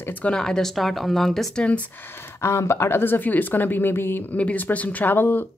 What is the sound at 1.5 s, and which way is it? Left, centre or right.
Speech, centre.